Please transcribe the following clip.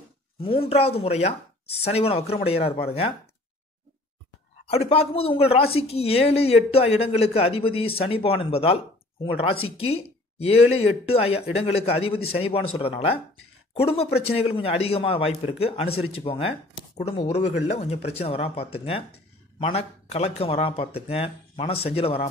மூன்றாவது முறையாக சனி பகவான் வக்ரமடைகிறார் பாருங்க. அப்படி பார்க்கும்போது உங்கள் ராசிக்கு 7, 8 இடங்களுக்கு அதிபதி சனி பகவான் என்பதால், உங்கள் ராசிக்கு 7, 8 இடங்களுக்கு அதிபதி சனி பகவான் சொல்றதுனால குடும்ப பிரச்சனைகள் கொஞ்சம் அதிகமாக வாய்ப்பு இருக்குது. அனுசரித்து போங்க. குடும்ப உறவுகளில் கொஞ்சம் பிரச்சனை வராமல் பார்த்துங்க. மனக்கலக்கம் வராமல் பார்த்துங்க. மன சஞ்சலம் வராமல்.